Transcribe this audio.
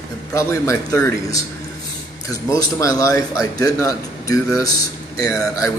Probably in my 30s, because most of my life I did not do this, and I